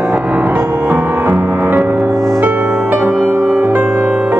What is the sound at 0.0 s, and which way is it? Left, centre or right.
Music, right.